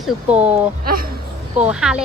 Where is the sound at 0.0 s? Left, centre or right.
Centre.